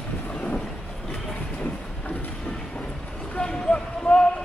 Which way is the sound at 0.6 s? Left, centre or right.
Centre.